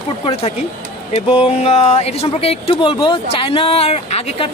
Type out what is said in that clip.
করে থাকি। এবং এটা সম্পর্কে একটু বলবো, চায়নার আগেকার।